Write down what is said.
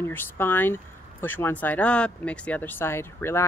Your spine, push one side up, makes the other side relax.